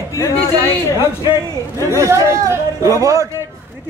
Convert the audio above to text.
Robot.